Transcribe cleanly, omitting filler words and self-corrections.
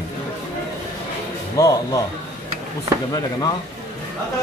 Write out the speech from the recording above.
الله الله، بصوا الجمال يا جماعة.